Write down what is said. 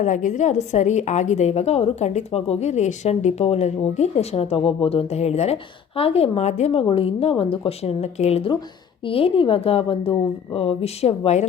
ಆಗಿದ್ದರೆ ಅದು ಸರಿ ಆಗಿದೆ. ಇವಾಗ ಅವರು ಖಂಡಿತವಾಗಿ ಹೋಗಿ ರೇಷನ್ ಡಿಪೋನಲ್ಲಿ ಹೋಗಿ ರೇಷನ್ ತೊಗೋಬೋದು ಅಂತ ಹೇಳಿದ್ದಾರೆ. ಹಾಗೆ ಮಾಧ್ಯಮಗಳು ಇನ್ನೂ ಒಂದು ಕ್ವಶನನ್ನು ಕೇಳಿದ್ರು, ಏನಿವಾಗ ಒಂದು ವಿಷಯ ವೈರಲ್.